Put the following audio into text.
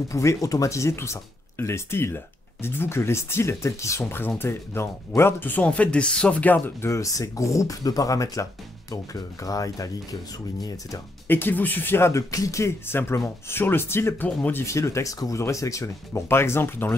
Vous pouvez automatiser tout ça. Les styles. Dites-vous que les styles, tels qu'ils sont présentés dans Word, ce sont en fait des sauvegardes de ces groupes de paramètres-là. Donc gras, italique, souligné, etc. Et qu'il vous suffira de cliquer simplement sur le style pour modifier le texte que vous aurez sélectionné. Bon, par exemple, dans le